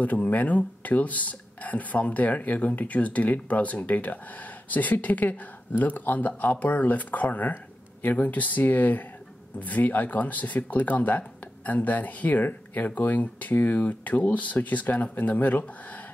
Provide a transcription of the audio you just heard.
Go to menu, tools, and from there you're going to choose delete browsing data. So if you take a look on the upper left corner, you're going to see a V icon. So if you click on that, and then here you're going to tools, which is kind of in the middle,